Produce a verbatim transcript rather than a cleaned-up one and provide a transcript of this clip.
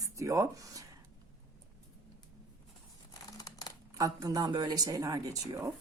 İstiyor. Aklından böyle şeyler geçiyor.